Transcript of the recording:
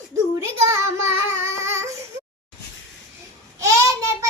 দুর্গা মা। এ।